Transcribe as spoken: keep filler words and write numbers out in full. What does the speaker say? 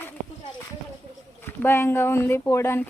భయంగా ఉంది పోవడానికి.